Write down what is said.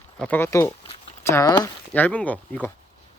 아빠가 또, 자, 얇은 거 이거.